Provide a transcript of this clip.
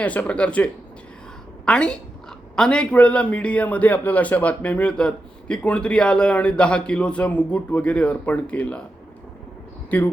अशा प्रकारचे. आणि अनेक वेळेला मीडियामध्ये आपल्याला अशा बातम्या मिळतात की कोणीतरी आलं आणि 10 किलोचा मुकुट वगैरे अर्पण केला.